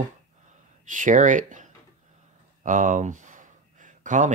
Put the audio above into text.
Share it. Comment.